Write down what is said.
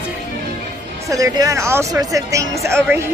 So they're doing all sorts of things over here.